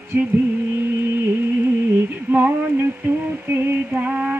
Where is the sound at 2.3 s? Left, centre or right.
Right.